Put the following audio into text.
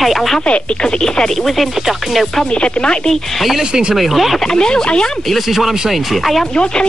I'll have it, because he said it was in stock and no problem. He said there might be... Are you listening to me, Holly? Yes, I know, I am. Are you listening to what I'm saying to you? I am. You're telling